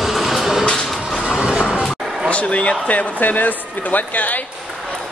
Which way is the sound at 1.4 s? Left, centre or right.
Right.